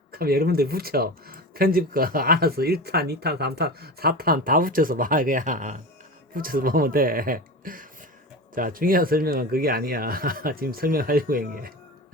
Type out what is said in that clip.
그럼 여러분들 붙여. 편집과 알아서 1탄, 2탄, 3탄, 4탄 다 붙여서 봐, 그냥. 붙여서 보면 돼. 자, 중요한 설명은 그게 아니야. 지금 설명하려고 한 게.